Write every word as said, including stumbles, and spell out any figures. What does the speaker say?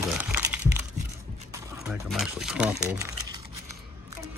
To make them actually crumpled.